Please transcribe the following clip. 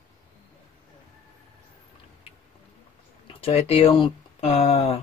So ito yung